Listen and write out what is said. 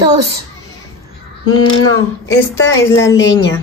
Dos. No, esta es la leña.